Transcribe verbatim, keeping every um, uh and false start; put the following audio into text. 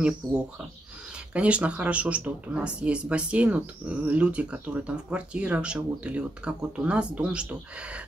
Неплохо. Конечно, хорошо, что вот у нас есть бассейн, вот, люди, которые там в квартирах живут, или вот как вот у нас дом, что